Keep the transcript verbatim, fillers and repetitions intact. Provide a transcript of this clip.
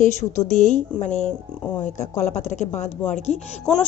সেই সুতো দিয়েই মানে কলা পাতাটাকে বাঁধবো আর কি। কোনো।